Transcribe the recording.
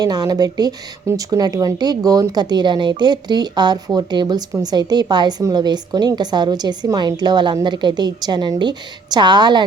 నానబెట్టి ఉంచుకున్నటువంటి గోంద్ కతీరాని అయితే 3 or 4 tablespoons అయితే ఈ పాయసంలో వేసుకొని ఇంకా సర్వ్ చేసి మా ఇంట్లో వాళ్ళందరికీ అయితే ఇచ్చానండి. చాలా.